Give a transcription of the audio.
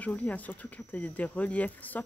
Joli, hein, surtout quand il y a des reliefs, soit.